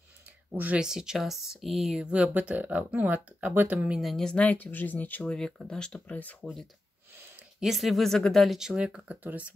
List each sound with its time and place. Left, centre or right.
0.5 s speech: right
0.7 s speech: centre
2.0 s speech: centre
4.2 s speech: centre
4.5 s speech: left
5.2 s speech: centre
5.9 s speech: left
7.6 s speech: centre
8.5 s speech: centre
9.0 s speech: right